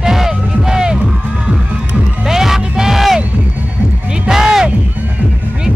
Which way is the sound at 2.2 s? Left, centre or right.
Centre.